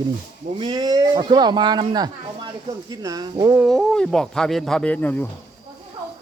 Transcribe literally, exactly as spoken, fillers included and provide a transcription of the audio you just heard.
นี่ บ่มี เอาคือว่าเอามานำนะ เอามาในเครื่องกินนะ โอ้ยบอกพาเบนพาเบนอยู่